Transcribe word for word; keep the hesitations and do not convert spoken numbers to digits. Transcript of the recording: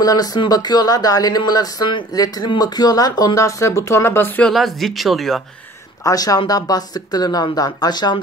Numarasını bakıyorlar, dairenin numarasını, letrini bakıyorlar. Ondan sonra butona basıyorlar, zil çalıyor. Aşağıdan bastıklarından. Aşağıdan.